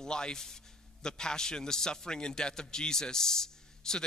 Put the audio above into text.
Life, the passion, the suffering and death of Jesus, so that